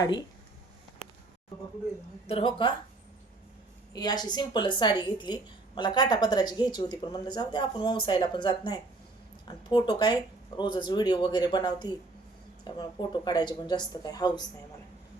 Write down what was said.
साडी. तर हो का, ही अशी सिंपलच साडी घेतली. मला काटापदराची घ्यायची होती, पण म्हणलं जाऊ दे, आपण व्यवसायाला पण जात नाही आणि फोटो काय रोजच व्हिडिओ वगैरे बनवती, त्यामुळे फोटो काढायचे पण जास्त काय हाऊस नाही मला.